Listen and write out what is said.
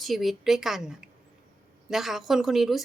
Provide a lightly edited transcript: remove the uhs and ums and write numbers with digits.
ชีวิตด้วยกัน นะคะ คนคนนี้รู้